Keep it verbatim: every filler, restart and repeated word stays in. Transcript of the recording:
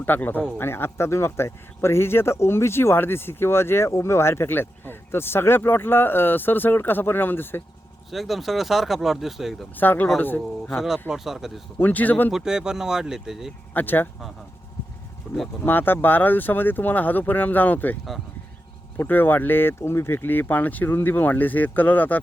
टाकला होता हो. आणि आत्ता तुम्ही बघताय, पण ही जी आता ओंबीची वाढ दिसते किंवा जे ओंबे बाहेर फेकल्यात, हो. तर सगळ्या प्लॉटला सरसकट कसा परिणाम दिसतोय? एकदम सगळं सारखा प्लॉट दिसतो एकदम. हो, सारखा plot दिसतोय. हा. हो, सगळा प्लॉट सारखा दिसतो. आणि उंचीचं पण- फुटवे पण वाढले त्याचे. अच्छा. हा हा फुटवे पण. मग आता बारा दिवसामध्ये तुम्हाला हा जो परिणाम जाणवतोय, हा हा फुटवे वाढलेत, उंबी फेकली, पानाची रुंदी पण वाढली, कलर आता.